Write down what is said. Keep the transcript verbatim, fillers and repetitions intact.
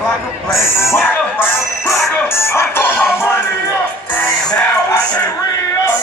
Blocker, blocker, I fuck my money up. Now I can re-up.